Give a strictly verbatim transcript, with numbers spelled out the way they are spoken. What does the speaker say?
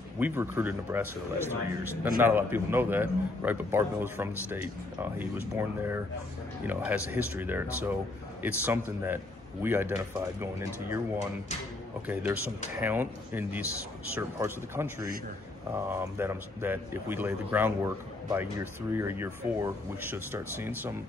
We've recruited Nebraska the last three years. And not a lot of people know that, right? But Bart Miller's from the state. Uh, he was born there, you know, has a history there. And so it's something that we identified going into year one. Okay, there's some talent in these certain parts of the country Sure. um, that I'm, that if we lay the groundwork by year three or year four, we should start seeing some.